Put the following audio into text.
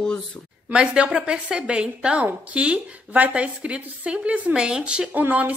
Uso. Mas deu para perceber, então, que vai estar escrito simplesmente o nome.